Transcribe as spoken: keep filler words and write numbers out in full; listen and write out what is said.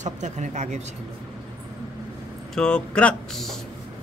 সপ্তাহখানেক আগে ছিল। তো ক্রাক্স।